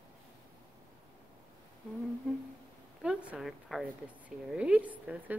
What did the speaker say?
Those aren't part of the series. Those are